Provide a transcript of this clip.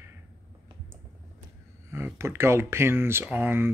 Put gold pins on